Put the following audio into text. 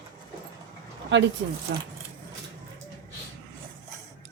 2.5 inch.